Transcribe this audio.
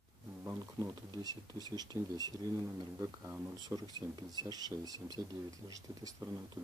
Банкнота 10 тысяч тенге, серийный номер ГК 0475679, лежит этой стороной.